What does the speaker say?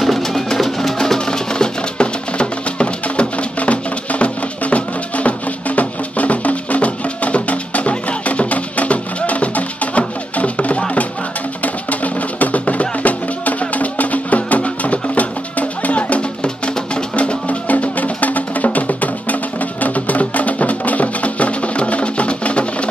(no speech)